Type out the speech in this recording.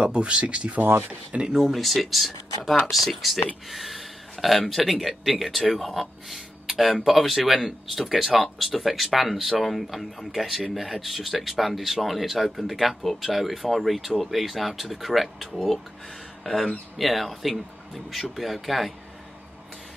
Above 65, and it normally sits about 60. So it didn't get too hot. But obviously when stuff gets hot, stuff expands. So I'm guessing the head's just expanded slightly. It's opened the gap up. So if I retorque these now to the correct torque, yeah, I think we should be okay.